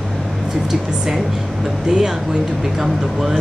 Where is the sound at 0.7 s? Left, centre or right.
Centre.